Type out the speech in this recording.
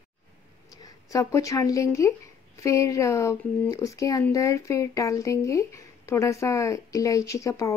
सबको छान लेंगे। फिर उसके अंदर फिर डाल देंगे थोड़ा सा इलायची का पाउडर।